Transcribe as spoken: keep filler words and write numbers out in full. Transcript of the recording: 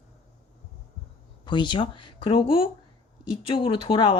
보이죠? 그리고 이쪽으로 돌아와.